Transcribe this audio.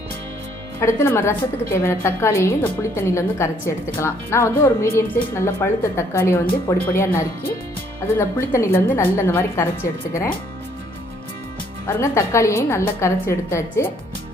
அடுத்து நம்ம ரசத்துக்கு தேவையான தக்காளியையும் இந்த புளித்தண்ணியில் வந்து கரைச்சி எடுத்துக்கலாம். நான் வந்து ஒரு மீடியம் சைஸ் நல்ல பழுத்த தக்காளியை வந்து பொடி பொடியாக நறுக்கி அது இந்த புளித்தண்ணியில் வந்து நல்லா இந்த மாதிரி கரைச்சி எடுத்துக்கிறேன். பாருங்கள், தக்காளியையும் நல்லா கரைச்சி எடுத்தாச்சு.